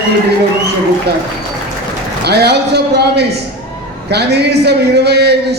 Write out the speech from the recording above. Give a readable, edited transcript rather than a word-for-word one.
మీలో నుంచి పుట్టాలి. I also promise, కనీసం 25.